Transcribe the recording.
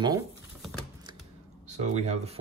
So we have the